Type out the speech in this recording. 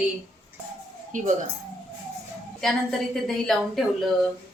ही बघा. त्यानंतर इथे दही लावून ठेवलं.